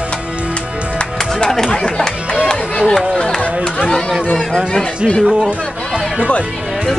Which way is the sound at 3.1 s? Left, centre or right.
Left.